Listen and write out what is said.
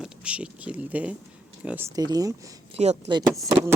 Bu şekilde göstereyim. Fiyatları ise.